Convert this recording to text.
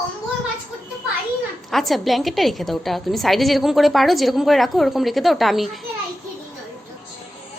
কম্বল ভাঁজ করতে পারি না। আচ্ছা, ব্ল্যাঙ্কেটটা রেখে দাও, ওটা তুমি সাইডে যেরকম করে পারো, যেরকম করে রাখো ওরকম রেখে দাও, ওটা আমি রাইখে দিই নয়তো।